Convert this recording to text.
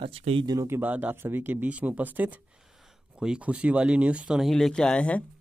आज कई दिनों के बाद आप सभी के बीच में उपस्थित कोई खुशी वाली न्यूज़ तो नहीं लेके आए हैं।